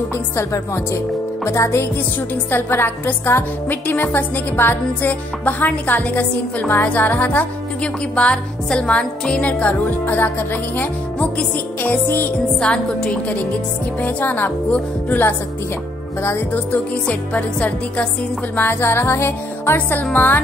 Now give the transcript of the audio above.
Shooting स्थल पर पहुंचे। बता दें कि इस शूटिंग स्थल पर एक्ट्रेस का मिट्टी में फंसने के बाद उनसे बाहर निकालने का सीन फिल्माया जा रहा था, क्योंकि अब की बार सलमान ट्रेनर का रोल अदा कर रहे हैं। वो किसी ऐसी इंसान को ट्रेन करेंगे जिसकी पहचान आपको रुला सकती है। बता दें दोस्तों कि सेट पर सर्दी का सीन फिल्माया जा रहा है और सलमान।